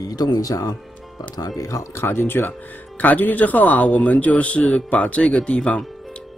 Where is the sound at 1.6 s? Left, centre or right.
Left.